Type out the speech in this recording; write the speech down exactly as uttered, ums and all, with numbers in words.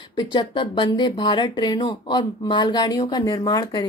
पचहत्तर वंदे भारत ट्रेनों और मालगाड़ियों का निर्माण करेगा।